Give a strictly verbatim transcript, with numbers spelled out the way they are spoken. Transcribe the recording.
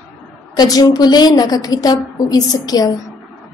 Kajung pule naka kitab u Ezekiel.